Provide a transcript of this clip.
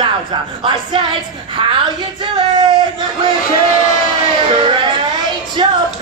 Louder. I said, how you doing? Wicked! Great job.